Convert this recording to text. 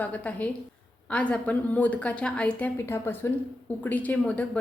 स्वागत आहे. आज आपण मोदकाच्या आयत्या पिठापासून उकडीचे मोदक.